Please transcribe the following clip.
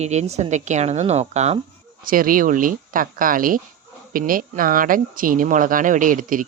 Ingredients എന്തൊക്കെയാണെന്ന് നോക്കാം. ചെറിയ ഉള്ളി, തക്കാളി, പിന്നെ നാടൻ ചീനിമുളകാണ് ഇവിടെ എടുത്തിരിക്കുന്നത്.